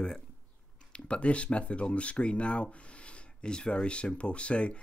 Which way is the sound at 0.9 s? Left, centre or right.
Left.